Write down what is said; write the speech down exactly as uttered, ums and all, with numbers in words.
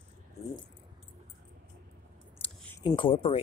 Incorporated.